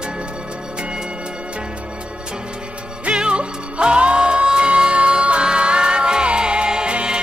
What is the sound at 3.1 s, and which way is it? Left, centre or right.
Music, right.